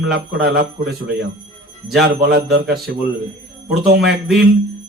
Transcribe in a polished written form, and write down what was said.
লাভ করা লাভ করে চলে যাও। যার বলার দরকার সে বলবে। প্রথম একদিন।